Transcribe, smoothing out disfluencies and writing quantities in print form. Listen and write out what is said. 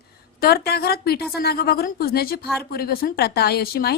तर त्या घरात पिठाचा नागोबा करून पूजण्याची फार पूर्वीपासून प्रथा आहे, अशी माहिती.